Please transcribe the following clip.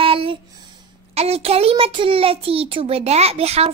الكلمة التي تبدأ بحرف.